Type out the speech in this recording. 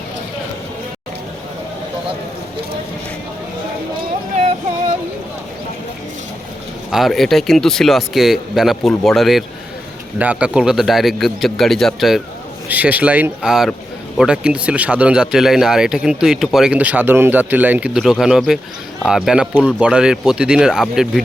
আর এটাই কিন্তু ছিল আজকে বেনাপোল বর্ডারের ঢাকা কলকাতা ডাইরেক্ট গাড়ি যাত্রার শেষ লাইন। আর ওটা কিন্তু ছিল সাধারণ যাত্রী লাইন। আর এটা কিন্তু একটু পরে কিন্তু সাধারণ যাত্রী লাইন কিন্তু ঢোকানো হবে। আর বেনাপোল বর্ডারের প্রতিদিনের আপডেট ভিডিও।